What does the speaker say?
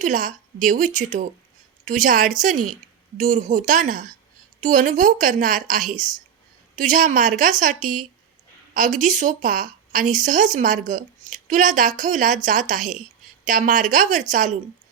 तुला देऊ इच्छितो. तुझ्या अडचणी दूर होताना तू अनुभव करणार आहेस. तुझ्या मार्गासाठी अगदी सोपा आणि सहज मार्ग तुला दाखवला जात आहे. त्या मार्गावर चालून.